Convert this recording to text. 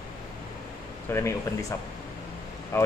So let me open this up.